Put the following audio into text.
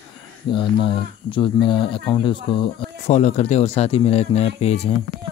ना जो मेरा अकाउंट है उसको फॉलो कर दे। और साथ ही मेरा एक नया पेज है।